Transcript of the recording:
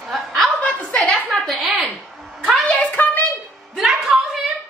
I was about to say, that's not the end. Kanye's coming? Did I call him?